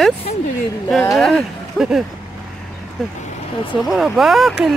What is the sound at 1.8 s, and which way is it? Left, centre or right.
Speech, centre.